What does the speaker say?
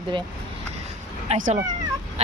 দেবে। আই চলো।